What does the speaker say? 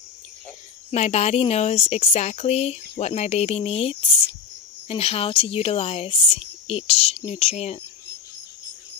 My body knows exactly what my baby needs and how to utilize each nutrient.